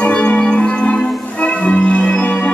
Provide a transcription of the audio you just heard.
(no speech)